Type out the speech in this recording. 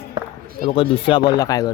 तर बघा दुसऱ्या बॉलला काय करतो.